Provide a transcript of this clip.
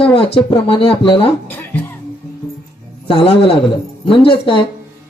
वाचेप्रमाणे आपल्याला चालावं लागलं. म्हणजेच काय?